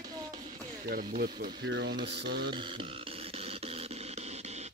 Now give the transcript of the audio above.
Got a blip up here on this side.